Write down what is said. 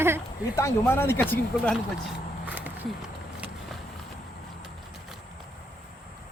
여기 땅 요만하니까 지금 이걸로 하는 거지.